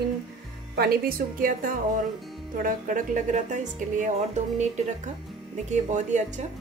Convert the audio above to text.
पानी भी सूख गया था और थोड़ा कड़क लग रहा था, इसके लिए और 2 मिनट रखा। देखिए बहुत ही अच्छा।